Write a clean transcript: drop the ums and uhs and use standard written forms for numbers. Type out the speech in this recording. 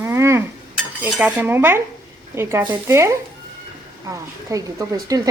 એક હાથે મોબાઈલ, એક હાથે તેલ. હા, થઈ ગયું. તો ભાઈ સ્ટીલ.